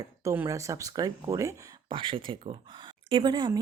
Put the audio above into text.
তোমরা সাবস্ক্রাইব করে পাশে থেকো। এবারে আমি